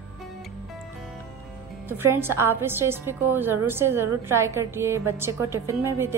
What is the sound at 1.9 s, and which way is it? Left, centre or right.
A woman's voice, centre.